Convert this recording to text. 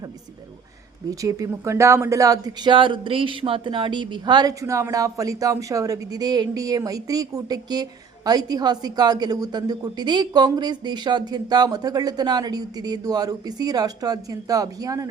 ಆರಂಭಿಸಿದರು. ಬಿಜೆಪಿ ಮುಖಂಡ ಮಂಡಲ ಅಧ್ಯಕ್ಷ ರುದ್ರೇಶ್ ಮಾತನಾಡಿ, ಬಿಹಾರ ಚುನಾವಣಾ ಫಲಿತಾಂಶ ಹೊರಬಿದ್ದಿದೆ. ಎನ್ಡಿಎ ಮೈತ್ರಿಕೂಟಕ್ಕೆ ಐತಿಹಾಸಿಕ ಗೆಲುವು ತಂದುಕೊಟ್ಟಿದೆ. ಕಾಂಗ್ರೆಸ್ ದೇಶಾದ್ಯಂತ ಮತಗಳ್ಳತನ ನಡೆಯುತ್ತಿದೆ ಎಂದು ಆರೋಪಿಸಿ ರಾಷ್ಟ್ರಾದ್ಯಂತ ಅಭಿಯಾನ.